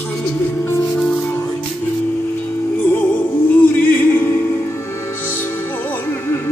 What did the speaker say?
노을이.